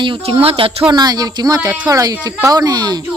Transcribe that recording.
Yus tsis muaj cov tshuaj no, yus tsis muaj cov tshuaj los yus tsis paub ne.